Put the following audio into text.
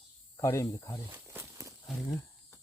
가래입니다. 가래. 가래를.